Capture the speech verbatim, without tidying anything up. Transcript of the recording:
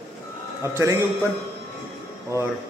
अब चलेंगे ऊपर और।